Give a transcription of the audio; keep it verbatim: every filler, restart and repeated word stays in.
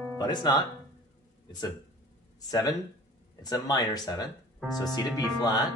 But it's not. It's a seven, it's a minor seventh. So C to B flat.